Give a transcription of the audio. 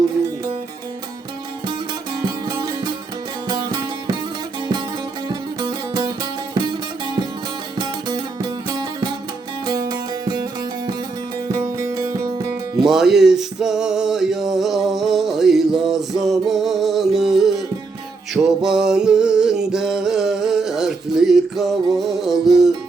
Mayıs'ta yayla zamanı, çobanın dertli kavalı.